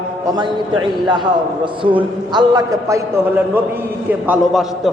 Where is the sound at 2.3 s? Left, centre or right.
Centre.